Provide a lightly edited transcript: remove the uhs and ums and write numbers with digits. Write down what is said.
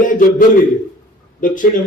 जगभर गेली. दक्षिण.